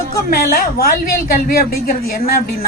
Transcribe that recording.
மேல வாழ்வியல் கல்வி அப்படிங்கிறது என்ன அப்படின்னா.